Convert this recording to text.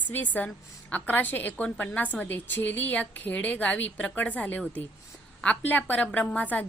इसवी सन 1149 मध्ये छेली या खेडेगावी प्रकट झाले होते. आपल्या परब्रह्माचा.